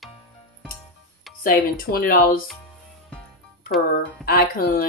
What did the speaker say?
Saving $20 per icon.